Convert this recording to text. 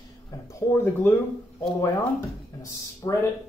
I'm going to pour the glue all the way on, I'm going to spread it.